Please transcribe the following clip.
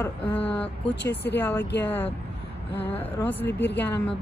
Ko'cha serialiga rozilik berganimni.